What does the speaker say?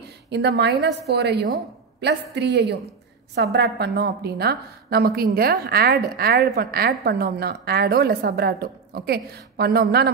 இந்த -4ஐயும் +3ஐயும் சப்ராக்ட் பண்ணோம் அப்படின்னா நமக்கு இங்கே ஆட் பண்ணோம்னா, ஆடோ இல்லை சப்ராட்டோ, ஓகே, பண்ணோம்னா.